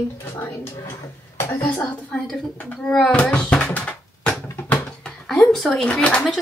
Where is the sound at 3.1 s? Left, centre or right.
Centre.